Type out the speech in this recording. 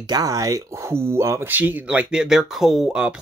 Guy who she like they're co.